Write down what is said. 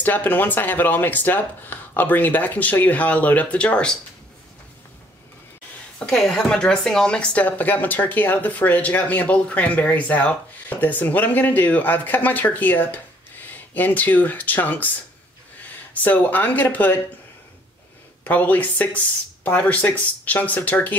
Up, and once I have it all mixed up, I'll bring you back and show you how I load up the jars. Okay, I have my dressing all mixed up. I got my turkey out of the fridge. I got me a bowl of cranberries out. And what I'm gonna do, I've cut my turkey up into chunks. So I'm gonna put probably 5 or 6 chunks of turkey.